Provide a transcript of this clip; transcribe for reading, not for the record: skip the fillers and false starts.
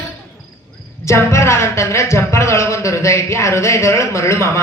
ಜಂಪರ್ದಾಗ ಅಂತಂದ್ರ ಜಂಪರ್ದೊಳಗ ಒಂದು ಹೃದಯ ಐತಿ, ಆ ಹೃದಯದೊಳಗ ಮರಳು ಮಾಮ.